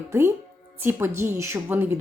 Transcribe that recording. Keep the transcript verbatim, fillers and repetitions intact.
Ці події, щоб вони